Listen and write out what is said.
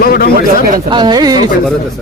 ಹೇಳಿ ಹೇಳಿ.